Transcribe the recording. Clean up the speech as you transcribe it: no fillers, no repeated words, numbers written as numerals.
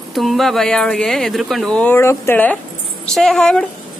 ತುಂಬಾ ಭಯ ಅವಳಿಗೆ, ಎದ್ರುಕೊಂಡು ಓಡೋಗ್ತಾಳೆ. ಶ್ರೇಯ ಹಾಯ್ ಮಾಡು.